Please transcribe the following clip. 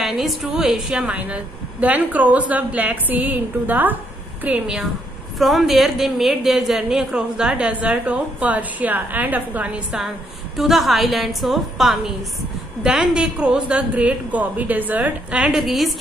Venice to Asia Minor, then crossed the Black Sea into the Crimea. From there they made their journey across the desert of Persia and Afghanistan to the highlands of Pamir. Then they crossed the Great Gobi Desert and reached